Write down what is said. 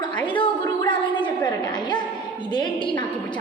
ఐదవ గురువు కూడా అలానే చెప్పారట, అయ్యా ఇదేంటి నాకు ఇప్పుడు.